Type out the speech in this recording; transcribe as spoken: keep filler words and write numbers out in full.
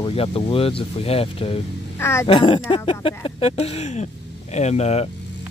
We got the woods if we have to. I don't know about that. And uh,